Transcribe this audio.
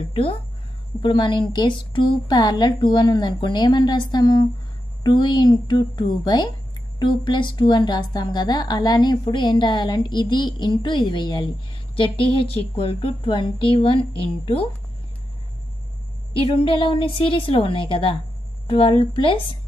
To ఇప్పుడు మనం in case 2 parallel 2 అని ఉందనుకోండి, ఏమని రాస్తాము? 2 into 2 by 2 plus 2 అని రాస్తాం కదా. అలానే ఇప్పుడు ఏం రాయాలంటే ఇది ఇంటూ ఇది వేయాలి. ZTH equal to 21 into ఈ రెండు ఎలా ఉన్నాయి? సిరీస్లో ఉన్నాయి కదా, 12 ప్లస్.